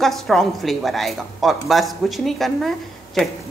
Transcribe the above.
Strong flavour आएगा। और बस कुछ नहीं करना है,